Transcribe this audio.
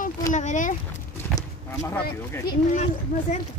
Por una vereda. Ah, más rápido, ok. Sí, más cerca.